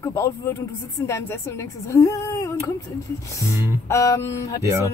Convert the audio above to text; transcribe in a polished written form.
Gebaut wird und du sitzt in deinem Sessel und denkst dir so, wann kommt's endlich? Hatte ich so.